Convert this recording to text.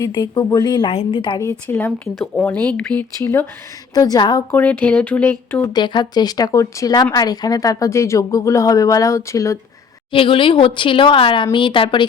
দেখবো বলেই লাইন দিয়ে দাঁড়িয়েছিলাম, কিন্তু অনেক ভিড় ছিল। তো যা হোক করে ঠেলে ঠুলে একটু দেখার চেষ্টা করছিলাম। আর এখানে তারপর যেই যজ্ঞগুলো হবে বলা হচ্ছিল সেগুলোই হচ্ছিল। আর আমি তারপর।